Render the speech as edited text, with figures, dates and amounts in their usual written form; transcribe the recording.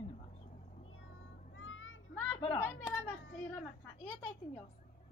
ما برا. میرم خیره مخه. یه تایتن یاس.